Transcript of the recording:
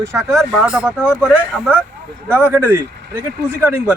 ওই শাখার 12টা পাতা হওয়ার পরে আমরা ডগা কেটে দিই, এটাকে 2G cutting বলে।